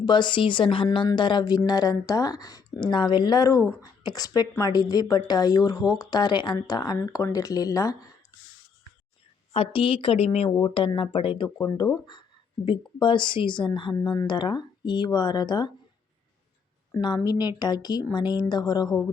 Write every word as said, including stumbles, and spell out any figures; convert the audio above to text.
Boss season ಹನ್ನೊಂದರ winner ಅಂತ ನಾವೆಲ್ಲರೂ ಎಕ್ಸ್ಪೆಕ್ಟ್ ಮಾಡಿದ್ವಿ, ಬಟ್ ಇವ್ರು ಹೋಗ್ತಾರೆ ಅಂತ ಅಂದ್ಕೊಂಡಿರಲಿಲ್ಲ. ಅತೀ ಕಡಿಮೆ ಓಟನ್ನು ಪಡೆದುಕೊಂಡು big boss season ಹನ್ನೊಂದರ ಈ ವಾರದ ನಾಮಿನೇಟ್ ಆಗಿ ಮನೆಯಿಂದ ಹೊರ ಹೋಗ.